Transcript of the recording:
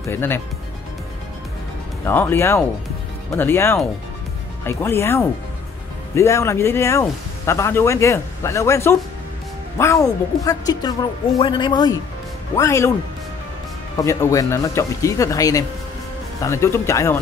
Khiển anh em. Đó, Liao. Vẫn là Liao. Hay quá Liao. Liao làm gì đấy Liao? Tạt vào cho Owen kia, lại là Owen sút. Wow, một cú hat-trick cho Owen anh em ơi. Quá hay luôn. Không nhận Owen nó chọn vị trí rất là hay anh em. Toàn là chỗ chống chạy không.